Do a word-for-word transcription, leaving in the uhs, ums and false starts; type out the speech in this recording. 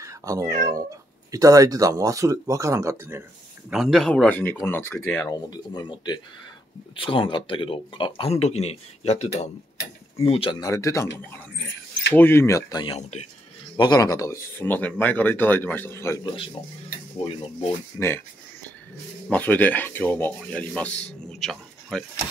あのー、いただいてたの忘れ、わからんかってね。なんで歯ブラシにこんなんつけてんやろ思って、思い持って、使わんかったけど、あ、あの時にやってたムーちゃん慣れてたんかもわからんね。そういう意味やったんや思って。わからんかったです。すみません。前からいただいてました。サイズブラシの。こういうの、もうね。まあ、それで今日もやります。ムーちゃん。はい。